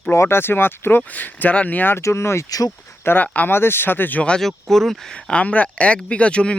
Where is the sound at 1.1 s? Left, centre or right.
Left.